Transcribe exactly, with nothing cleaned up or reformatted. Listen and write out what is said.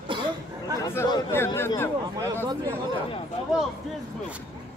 Нет, нет, нет. Завал здесь был.